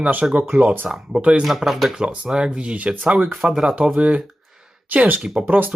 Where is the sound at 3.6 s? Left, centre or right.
Centre.